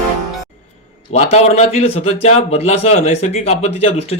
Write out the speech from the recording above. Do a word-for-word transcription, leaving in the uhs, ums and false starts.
वातावरणातील सततच्या बदलासह नैसर्गिक आपत्तीच्या दुष्ट.